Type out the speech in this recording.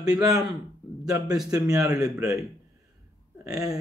Bilam da bestemmiare gli ebrei.